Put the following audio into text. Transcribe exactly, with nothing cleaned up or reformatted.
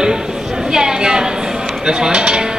Yeah. Yeah. That's fine.